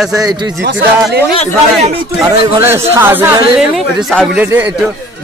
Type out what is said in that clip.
আছে এইটো জিতুদা, ইফালে আৰু এইফালে চাহ বিৰিয়ানী, এইটো চাহ বিৰিয়ানী এইটো।